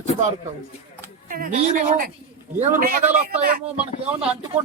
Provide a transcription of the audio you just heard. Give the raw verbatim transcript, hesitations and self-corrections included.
భారతం. నీరు ఏమి రోగాలు వస్తాయేమో, మనకి ఏమన్నా అంటుకుంటే.